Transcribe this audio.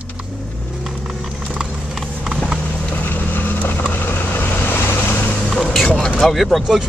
God, oh, it broke loose.